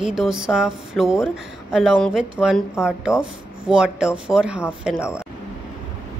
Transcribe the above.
Dosa flour along with 1 part of water for half an hour.